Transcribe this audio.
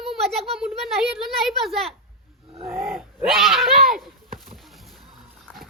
હું મજાકમાં મૂડમાં નહીં એટલે નહીં પછી.